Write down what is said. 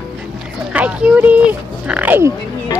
Hi, cutie. Hi.